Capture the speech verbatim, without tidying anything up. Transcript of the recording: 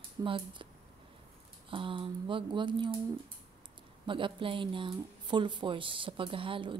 Mag, um, wag, wag niyong mag-apply ng full force sa paghahalo.